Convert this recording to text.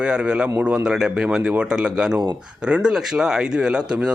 6,370 మంది ఓటర్లకు గాను 2,05,900.